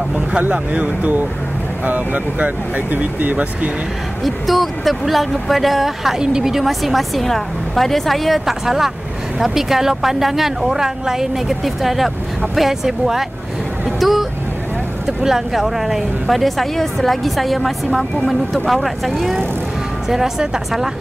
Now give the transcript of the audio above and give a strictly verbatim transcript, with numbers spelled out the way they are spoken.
Menghalang you untuk uh, melakukan aktiviti busking ni? Itu terpulang kepada hak individu masing-masing lah. Pada saya tak salah. Tapi kalau pandangan orang lain negatif terhadap apa yang saya buat, itu terpulang ke orang lain. Pada saya, selagi saya masih mampu menutup aurat saya, saya rasa tak salah.